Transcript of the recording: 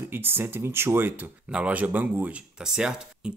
E de 128 na loja Banggood, tá certo?